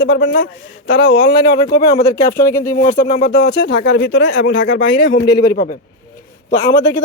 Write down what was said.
পারবেন না, তারা অনলাইনে অর্ডার করবেন। আমাদের ক্যাপশনে কিন্তু imo WhatsApp number দেওয়া আছে, ঢাকার ভিতরে এবং ঢাকার বাইরে হোম ডেলিভারি পাবেন। তো আমাদের কিন্তু।